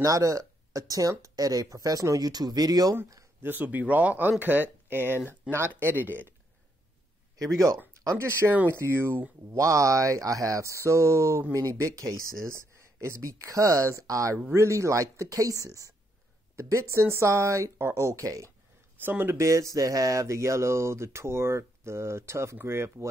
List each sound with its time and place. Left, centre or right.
0.0 s speech: right
3.4 s speech: right
5.0 s speech: left
5.7 s speech: right
7.9 s a sound: right
8.2 s a sound: right
9.6 s speech: right
12.4 s speech: right
18.9 s speech: right
19.3 s a sound: right